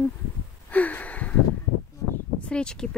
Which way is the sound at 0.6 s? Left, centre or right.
Left.